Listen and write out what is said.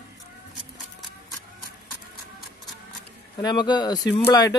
അങ്ങനെ നമുക്ക് സിമ്പിളായിട്ട്.